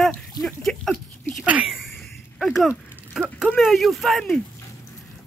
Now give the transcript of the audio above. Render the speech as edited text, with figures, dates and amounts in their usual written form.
Come here, you fight me.